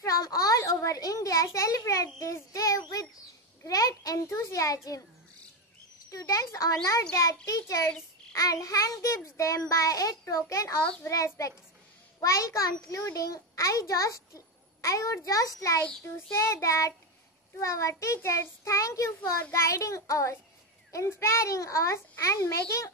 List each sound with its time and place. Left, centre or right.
0.0 s a sound: left
2.1 s a child's voice: left
6.0 s a child's voice: left